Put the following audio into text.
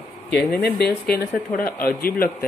कहने में बेस कहने से थोड़ा अजीब लगता।